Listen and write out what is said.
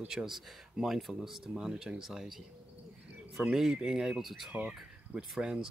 Such as mindfulness to manage anxiety. For me, being able to talk with friends.